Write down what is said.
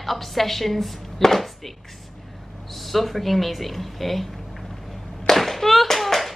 Obsessions lipsticks. So freaking amazing, okay?